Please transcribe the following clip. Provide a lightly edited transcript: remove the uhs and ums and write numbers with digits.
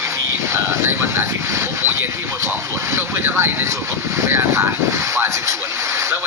ทีในวันอาทิตย์6 โมงเย็นที่หมวด2ตำรวจก็เพื่อจะไล่ในส่วนของพยานฐานฝ่ายสืบสวนแล้ว